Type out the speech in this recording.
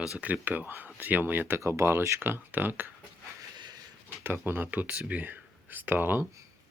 Закріпив. От є у мене така балочка, так. Так вона тут собі стала.